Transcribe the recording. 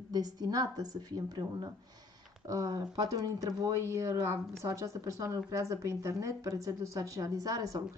Destinată să fie împreună. Poate unii dintre voi sau această persoană lucrează pe internet, pe rețele de socializare sau lucrează.